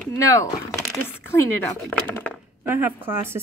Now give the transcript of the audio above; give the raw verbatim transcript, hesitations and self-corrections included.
No, just clean it up again. I have classes.